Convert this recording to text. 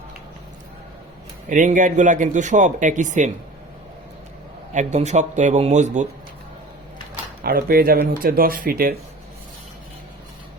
Ring গাইডগুলা কিন্তু সব একই সেম, একদম শক্ত এবং মজবুত। আরও পেয়ে যাবেন হচ্ছে 10 ফিটের।